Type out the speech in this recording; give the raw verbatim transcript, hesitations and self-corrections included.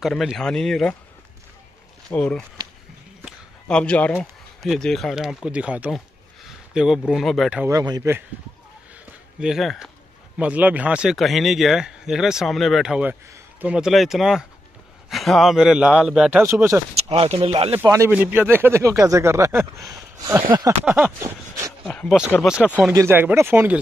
कर में ध्यान ही नहीं रहा। और अब जा रहा हूँ, ये देखा रहा हूँ, आपको दिखाता हूँ। देखो ब्रूनो बैठा हुआ है वहीं पे, देखें मतलब यहाँ से कहीं नहीं गया है, देख रहे हैं सामने बैठा हुआ है। तो मतलब इतना, हाँ मेरे लाल बैठा है सुबह से। हाँ तो मेरे लाल ने पानी भी नहीं पिया, देखो देखो कैसे कर रहा है। बस कर बस कर, फोन गिर जाएगा बेटा, फोन गिर।